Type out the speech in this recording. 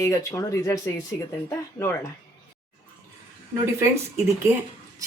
ಹೇಗೆ ಹಚ್ಕೊಂಡು ರಿಸಲ್ಟ್ಸ್ ಹೇಗೆ ಸಿಗುತ್ತೆ ಅಂತ ನೋಡೋಣ. ನೋಡಿ ಫ್ರೆಂಡ್ಸ್, ಇದಕ್ಕೆ.